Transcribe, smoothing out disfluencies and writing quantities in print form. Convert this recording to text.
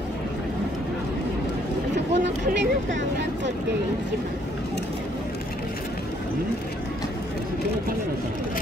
あそこのカメラさんが撮ってる一番。うん？あそこのカメラさん。